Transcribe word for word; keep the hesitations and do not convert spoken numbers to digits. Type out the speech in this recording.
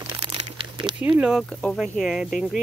If you look over here, the ingredients.